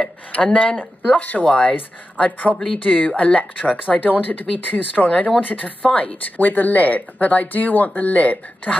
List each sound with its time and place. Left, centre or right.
0.3 s speech: left
2.5 s speech: centre
2.8 s speech: left